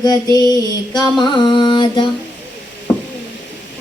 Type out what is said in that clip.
ജഗദേകമാത.